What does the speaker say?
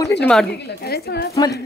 मार दूँ।